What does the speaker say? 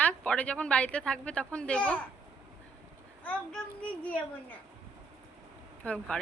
পরে যখন বাড়িতে থাকবে তখন দেবো। করে।